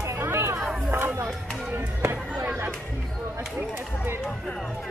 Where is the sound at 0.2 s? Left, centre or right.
Right.